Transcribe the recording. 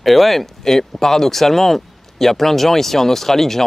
Et ouais, et paradoxalement, il y a plein de gens ici en Australie que j'ai